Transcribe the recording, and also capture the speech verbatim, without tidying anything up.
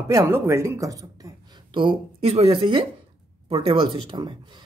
पे हम लोग वेल्डिंग कर सकते हैं। तो इस वजह से ये पोर्टेबल सिस्टम है।